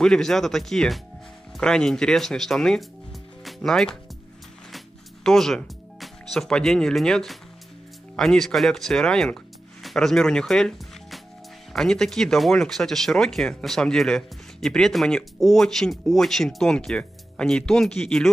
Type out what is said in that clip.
Были взяты такие крайне интересные штаны Nike. Тоже совпадение или нет, они из коллекции Running, размер у них L. Они такие довольно, кстати, широкие, на самом деле, и при этом они очень-очень тонкие. Они и тонкие, и